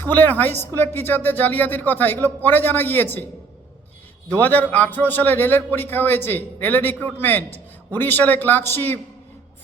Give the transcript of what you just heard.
High স্কুলের টিচারদের জালিয়াতির কথা, এগুলো পরে জানা গিয়েছে। 2018 সালে রেলের পরীক্ষা হয়েছে, রেলের রিক্রুটমেন্ট, 19 সালে ক্লার্কশিপ।